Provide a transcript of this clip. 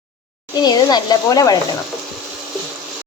ഇനി ഇത് നല്ലപോലെ വഴറ്റണം.